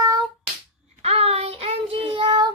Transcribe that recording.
I-N-G-O.